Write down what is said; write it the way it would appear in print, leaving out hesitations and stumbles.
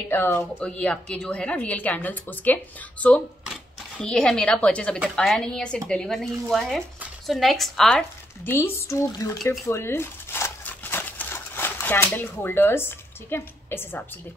ये आपके जो है ना रियल कैंडल्स उसके। सो ये है मेरा परचेज, अभी तक आया नहीं है, सिर्फ डिलीवर नहीं हुआ है। So next are these two beautiful candle holders, ठीक है, इस हिसाब से देखो।